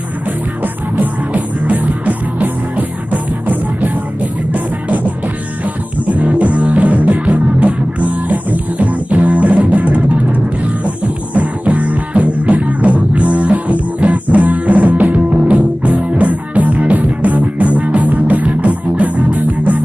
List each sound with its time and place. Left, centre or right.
0.9 s music: right